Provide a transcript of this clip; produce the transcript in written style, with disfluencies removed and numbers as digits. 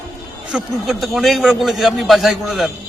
Supreme court থেকে অনেকবার বলেছে আপনি বাছাই করে দেন।